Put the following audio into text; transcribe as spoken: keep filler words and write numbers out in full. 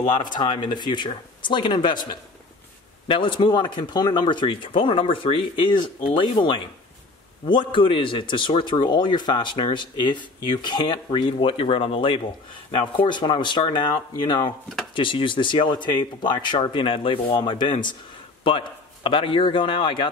A lot of time in the future. It's like an investment. Now let's move on to component number three. Component number three is labeling. What good is it to sort through all your fasteners if you can't read what you wrote on the label? Now, of course, when I was starting out, you know, just use this yellow tape, a black Sharpie, and I'd label all my bins. But about a year ago now, I got